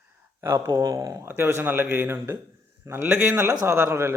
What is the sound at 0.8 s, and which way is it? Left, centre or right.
Speech, right.